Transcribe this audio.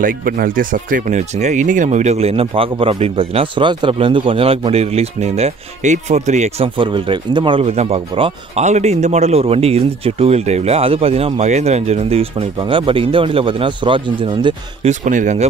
Like button அழுத்தி subscribe பண்ணி வச்சுங்க. இன்றைக்கி நம்ம வீடியோக்குள்ள என்ன பார்க்க போகிறோம் அப்படின்னு பார்த்தீங்கன்னா, சுராஜ் தரப்புலேருந்து கொஞ்ச நாளுக்கு முன்னாடி ரிலீஸ் பண்ணியிருந்த 843 XM 4 wheel drive இந்த மாடல் பற்றி தான் பார்க்க போகிறோம். ஆல்ரெடி இந்த மாடலில் ஒரு வண்டி இருந்துச்சு 2 வீல் டிரைவில். அது பார்த்தீங்கன்னா மகேந்திரா இன்ஜின் வந்து யூஸ் பண்ணியிருப்பாங்க. பட் இந்த வண்டியில் பார்த்தீங்கன்னா சுராஜ் இன்ஜின் வந்து யூஸ் பண்ணியிருக்காங்க.